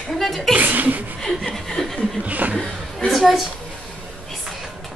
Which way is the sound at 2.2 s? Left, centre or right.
Right.